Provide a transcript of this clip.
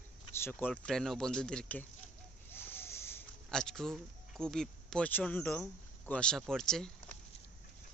সকল ফ্রেন্ড ও বন্ধুদেরকে। আজকে খুবই প্রচণ্ড কুয়াশা পড়ছে।